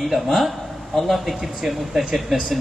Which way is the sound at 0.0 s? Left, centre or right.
Centre.